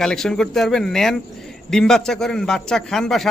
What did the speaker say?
Collection করতে পারবেন। নেন, ডিম বাচ্চা করেন, বাচ্চা খান বা।